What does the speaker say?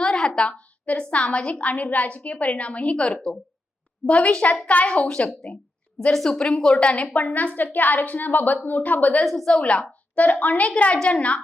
न राहता तर सामाजिक आणि राजकीय परिणामही करतो. भविष्यात काय होऊ शकते? जर सुप्रीम कोर्टाने 50% आरक्षणाबाबत मोठा बदल सुचवला, तर अनेक राज्यांना